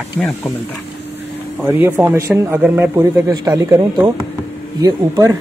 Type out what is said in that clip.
में आपको मिलता है। और ये फॉर्मेशन अगर मैं पूरी तरह से टैली करूं तो ये ऊपर।